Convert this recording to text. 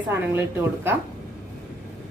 സാധനങ്ങൾ ഇട്ട് കൊടുക്കാം.